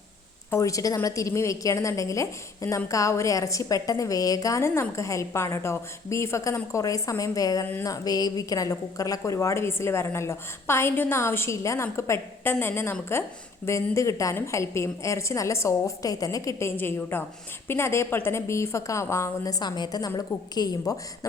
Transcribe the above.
ഒഴിച്ചിട്ട് നമ്മൾ തിരുമ്മി വെക്കുകയാണെന്നുണ്ടെങ്കിൽ നമുക്ക് ആ ഒരു ഇറച്ചി പെട്ടെന്ന് വേകാനും നമുക്ക് ഹെൽപ്പാണ് കേട്ടോ. ബീഫൊക്കെ നമുക്ക് കുറേ സമയം വേവിക്കണമല്ലോ, കുക്കറിലൊക്കെ ഒരുപാട് വിസിൽ വരണമല്ലോ. അപ്പോൾ അതിന്റെ ഒന്നും ആവശ്യമില്ല, നമുക്ക് പെട്ടെന്ന് തന്നെ നമുക്ക് വെന്ത് കിട്ടാനും ഹെൽപ്പ് ചെയ്യും. ഇറച്ചി നല്ല സോഫ്റ്റായി തന്നെ കിട്ടുകയും ചെയ്യും കേട്ടോ. പിന്നെ അതേപോലെ തന്നെ ബീഫൊക്കെ വാങ്ങുന്ന സമയത്ത് നമ്മൾ കുക്ക് ചെയ്യുമ്പോൾ